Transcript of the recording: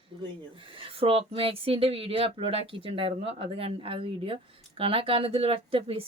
Frock മാക്സിന്റെ video upload ആക്കിയിട്ടുണ്ടായിരുന്നു. ആ video കാണാൻ, കാരണം ഇതിൽ ഒറ്റ പീസ്.